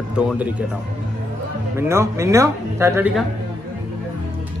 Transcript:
ഇട്ടുകൊണ്ടിരിക്കട്ടോ. മിന്നോ മിന്നോ ടാറ്റ അടിക്കാം.